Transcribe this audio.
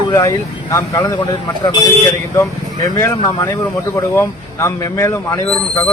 விழாவில் நாம் கலந்து கொண்டதில் மற்ற மகிழ்ச்சி அடைகின்றோம். மென்மேலும் நாம் அனைவரும் ஒன்றுபடுவோம். நாம் மென்மேலும் அனைவரும்.